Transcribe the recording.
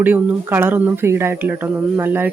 ഒന്നും കളറൊന്നും ഫെയ്ഡായിട്ടില്ല കേട്ടോ. നല്ലതായിട്ട്.